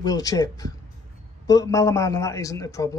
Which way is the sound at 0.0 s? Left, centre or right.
Centre.